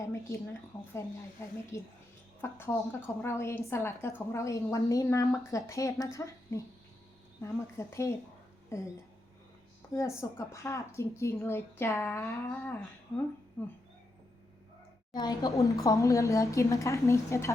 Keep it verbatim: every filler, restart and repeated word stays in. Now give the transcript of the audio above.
ายไม่กินนะ ของแฟนยายยายไม่กิน ฟักทองก็ของเราเอง สลัดก็ของเราเอง วันนี้น้ำมะเขือเทศนะคะ นี่ น้ำมะเขือเทศ เออ เพื่อสุขภาพจริงๆเลยจ้าอืมอืม ยายก็อุ่นของเหลือๆกินนะคะ นี่จะทำ